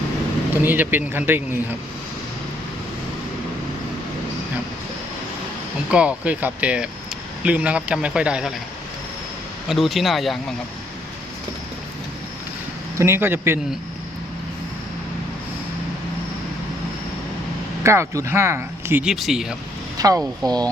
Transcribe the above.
ตัวนี้จะเป็นคันเร่งมือครับ ครับ ผมก็เคยขับแต่ ลืมแล้วครับจำไม่ค่อยได้เท่าไหร่ครับ มาดูที่หน้ายางบ้างครับ ตัวนี้ก็จะเป็น 9.5-24 ครับ เท่าขอ